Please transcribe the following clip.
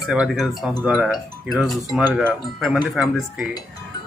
సేవాధికార సంస్థ ద్వారా ఈరోజు సుమారుగా 30 మంది ఫ్యామిలీస్కి.